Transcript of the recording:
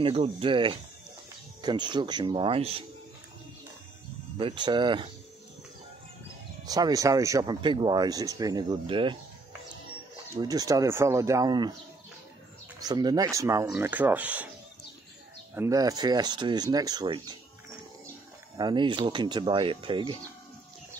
A good day construction wise, but Sari Sari Shop and Pig wise, it's been a good day. We've just had a fella down from the next mountain across, and their fiesta is next week, and he's looking to buy a pig.